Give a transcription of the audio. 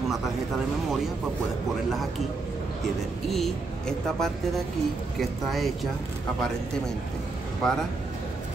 Una tarjeta de memoria, pues puedes ponerlas aquí. Y esta parte de aquí que está hecha aparentemente para